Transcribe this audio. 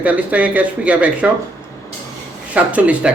টাকা, cash pick up 147 টাকা।